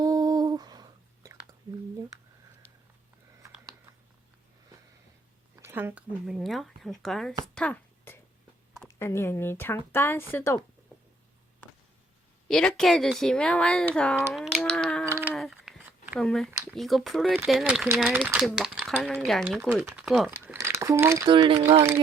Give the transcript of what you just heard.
잠깐만요. 잠깐만요. 잠깐 스타트. 아니, 잠깐 스톱. 이렇게 해주시면 완성. 와. 그러면 이거 풀을 때는 그냥 이렇게 막 하는 게 아니고 이거 구멍 뚫린 거 한 개.